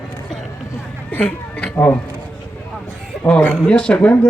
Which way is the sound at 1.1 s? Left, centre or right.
Centre.